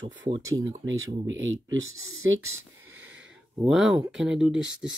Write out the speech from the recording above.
So 14, the combination will be 8 plus 6. Wow, can I do this the